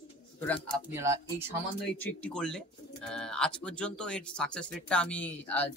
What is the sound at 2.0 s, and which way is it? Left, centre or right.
Speech, centre.